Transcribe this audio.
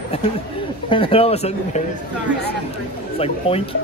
And then all of a sudden, it's like boink.